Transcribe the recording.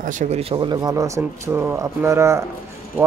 আশা করি সকলে ভালো আছেন। তো আপনারা।